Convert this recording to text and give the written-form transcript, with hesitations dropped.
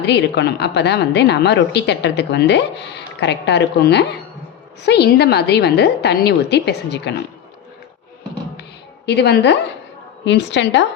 இருக்கணும். அப்போ தான் வந்து நாம் ரொட்டி தட்டுறதுக்கு வந்து கரெக்டாக இருக்குங்க. ஸோ இந்த மாதிரி வந்து தண்ணி ஊற்றி பிசைஞ்சிக்கணும். இது வந்து இன்ஸ்டண்ட்டாக.